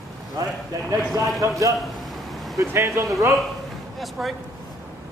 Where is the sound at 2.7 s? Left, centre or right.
Right.